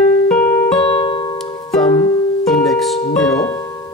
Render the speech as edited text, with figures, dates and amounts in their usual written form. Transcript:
Thumb, index, middle.